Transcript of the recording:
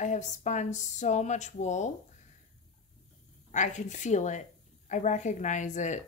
I have spun so much wool. I can feel it. I recognize it.